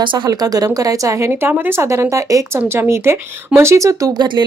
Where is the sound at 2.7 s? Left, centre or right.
Right.